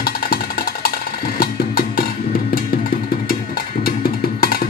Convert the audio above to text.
(no speech)